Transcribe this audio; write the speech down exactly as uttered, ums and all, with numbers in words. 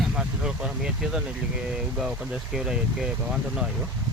માથે થોડોક મેં થયો હતો ને, એટલે કે ઉગાવો કદાચ કેવરાય કે, પણ વાંધો ન આવ્યો.